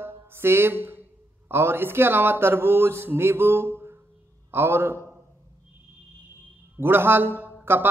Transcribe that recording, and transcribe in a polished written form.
सेब और इसके अलावा तरबूज, नींबू और गुड़हल, कपास।